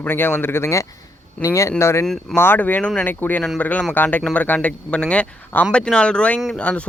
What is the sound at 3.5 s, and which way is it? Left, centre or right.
Speech, left.